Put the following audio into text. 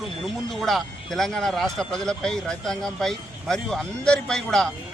మునుముందు కూడా తెలంగాణ రాష్ట్ర ప్రజలపై, రైతాంగంపై మరియు అందరిపై కూడా.